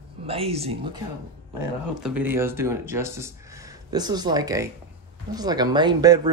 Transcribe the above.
Amazing. Look how, man, I hope the video's doing it justice. This is like a main bedroom.